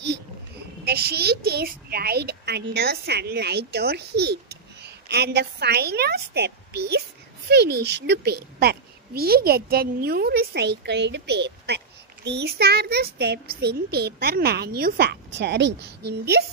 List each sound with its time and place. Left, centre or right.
0.8 s a child's voice: right